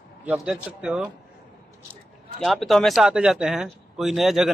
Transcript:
जो आप देख सकते हो। यहाँ पे तो हमेशा आते जाते हैं, कोई नया जगह।